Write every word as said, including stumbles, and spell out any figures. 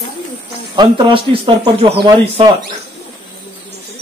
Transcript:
अंतर्राष्ट्रीय स्तर पर जो हमारी साख।